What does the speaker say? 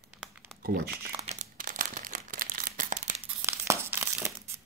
Kovačić.